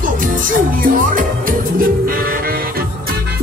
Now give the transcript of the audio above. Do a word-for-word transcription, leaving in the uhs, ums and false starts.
Con Junior.